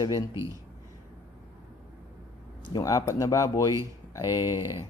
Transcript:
Yung apat na baboy ay